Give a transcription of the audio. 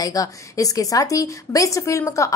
जाएगा। इसके साथ ही बेस्ट फिल्म का।